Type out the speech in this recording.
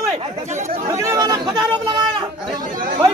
रुकने वाला खुद आरोप लगाएगा।